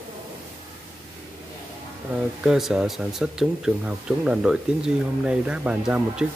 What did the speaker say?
Cơ sở sản xuất chống trường học chống đoàn đội Tiến Duy hôm nay đã bàn giao một chiếc.